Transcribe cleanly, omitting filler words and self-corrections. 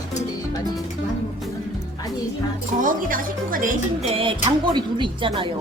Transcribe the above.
근데 많이 많이 다. 거기다가 식구가 넷인데 장거리 둘이 있잖아요.